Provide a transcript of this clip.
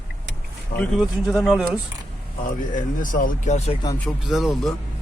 Duygu ve düşüncelerini alıyoruz. Abi eline sağlık, gerçekten çok güzel oldu.